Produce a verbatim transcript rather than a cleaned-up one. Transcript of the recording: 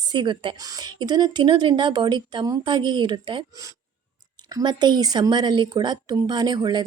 ಸಿಗುತ್ತೆ. ಇದನ್ನು ತಿನ್ನೋದ್ರಿಂದ ಬಾಡಿ ತಂಪಾಗಿ ಇರುತ್ತೆ ಮತ್ತು ಈ ಸಮ್ಮರಲ್ಲಿ ಕೂಡ ತುಂಬಾ ಒಳ್ಳೆಯದು.